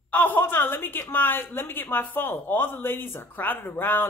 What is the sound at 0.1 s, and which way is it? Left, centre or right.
A woman's voice, left.